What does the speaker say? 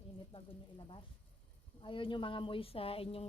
Init bago nyo ilabas. Kung ayaw nyo mga moy sa inyong